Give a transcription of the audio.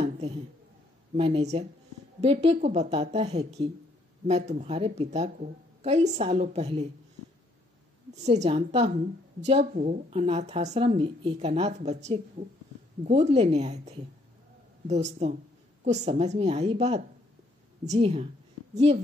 जानते हैं। मैनेजर बेटे को बताता है कि मैं तुम्हारे पिता को कई सालों पहले से जानता हूँ, जब वो अनाथाश्रम में एक अनाथ बच्चे को गोद लेने आए थे। दोस्तों, कुछ समझ में आई बात? जी हाँ, ये।